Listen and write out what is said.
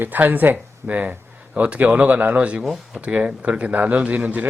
탄생, 네. 어떻게 언어가 나눠지고 어떻게 그렇게 나눠지는지를.